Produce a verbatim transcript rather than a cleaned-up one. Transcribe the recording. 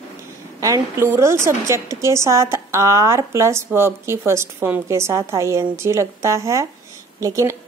And plural subject के साथ R plus verb की फर्स्ट फॉर्म के साथ I N G लगता है, लेकिन।